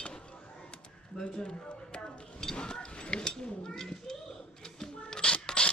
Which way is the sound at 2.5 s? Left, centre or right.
Left.